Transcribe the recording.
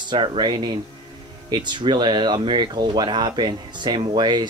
Start raining. It's really a miracle what happened. Same way.